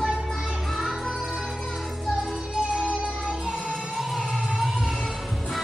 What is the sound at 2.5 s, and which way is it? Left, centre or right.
Music, centre.